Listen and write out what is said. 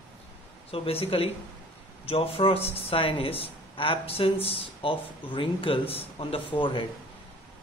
So basically, Joffroy's sign is absence of wrinkles on the forehead.